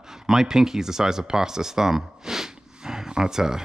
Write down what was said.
My pinky is the size of Pasta's thumb. That's a